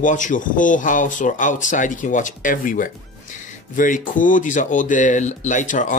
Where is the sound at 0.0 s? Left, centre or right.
Left.